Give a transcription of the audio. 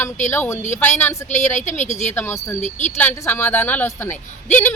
కమిటీలో ఉంది, finance clear అయితే మీకు జీతం వస్తుంది, ఇట్లాంటి సమాధానాలు వస్తున్నాయి. దీన్ని.